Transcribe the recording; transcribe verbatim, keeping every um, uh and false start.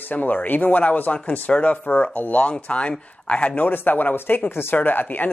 Similar. Even when I was on Concerta for a long time, I had noticed that when I was taking Concerta at the end